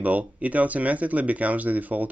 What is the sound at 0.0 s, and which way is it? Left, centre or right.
Speech, right.